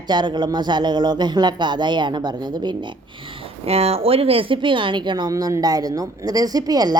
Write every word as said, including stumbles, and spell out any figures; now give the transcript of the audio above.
അച്ചാറുകളും മസാലകളും ഒക്കെയുള്ള കഥയാണ് പറഞ്ഞത്. പിന്നെ ഒരു റെസിപ്പി കാണിക്കണമെന്നുണ്ടായിരുന്നു. റെസിപ്പിയല്ല.